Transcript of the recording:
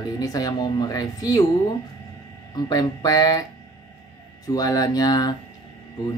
Kali ini saya mau mereview empek-empek jualannya Bu.